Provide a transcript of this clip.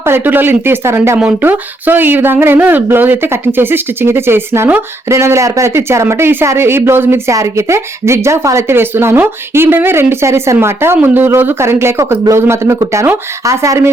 పల్లెటూరులో ఇంత ఇస్తారండి అమౌంట్. సో ఈ విధంగా నేను బ్లౌజ్ అయితే కటింగ్ చేసి స్టిచ్చింగ్ అయితే చేసినాను. 250 రూపాయలు అయితే ఇచ్చారన్నమాట. ఈ శారీ, ఈ బ్లౌజ్ మీద శారీకి అయితే జిగ్జాగ్ ఫాల్ అయితే వేస్తున్నాను. ఈ మేమే రెండు శారీస్ అనమాట. ముందు రోజు కరెంట్ లేక ఒక బ్లౌజ్ మాత్రమే కుట్టాను. ఆ శారీ మీద.